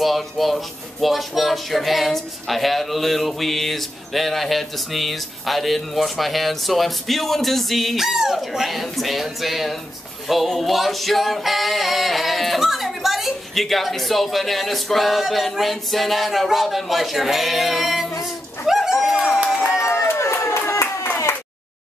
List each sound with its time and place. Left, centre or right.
0.0 s speech: centre
18.7 s bird: centre
19.4 s a sound: centre
19.8 s run: left
20.3 s clapping: left